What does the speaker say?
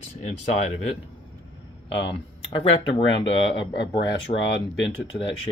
Inside of it. I wrapped them around a brass rod and bent it to that shape.